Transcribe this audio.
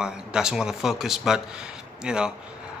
Doesn't want to focus, but you know,